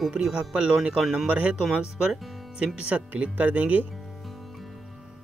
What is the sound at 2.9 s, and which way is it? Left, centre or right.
Speech, right.